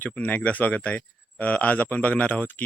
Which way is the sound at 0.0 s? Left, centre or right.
Left.